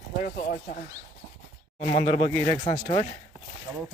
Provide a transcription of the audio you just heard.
مندرباغ ایریا گژھان سٹارٹ۔